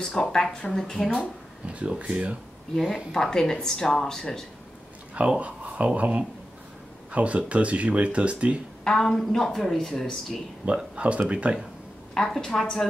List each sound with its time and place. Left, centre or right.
0.0 s speech: centre
1.7 s speech: right
2.7 s speech: centre
5.4 s speech: right
8.8 s speech: centre
10.6 s speech: right
12.1 s speech: centre